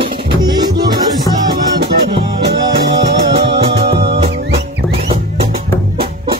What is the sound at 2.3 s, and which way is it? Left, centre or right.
Music, right.